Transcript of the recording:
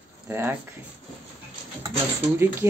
Так, носулики.